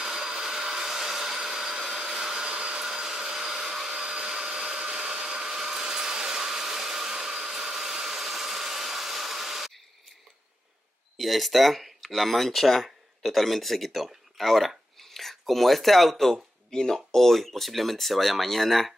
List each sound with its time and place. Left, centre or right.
0.0 s vacuum cleaner: centre
4.0 s vacuum cleaner: right
11.1 s speech: centre